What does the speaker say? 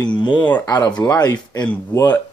More out of life and what